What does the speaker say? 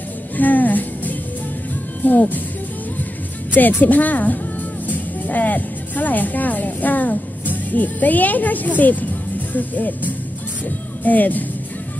5 6 7 15 8เท่าไหร่อะ 9แล้ว 9 10 ใจเย็น 10 11 11